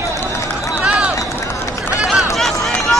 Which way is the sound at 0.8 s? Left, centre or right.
Centre.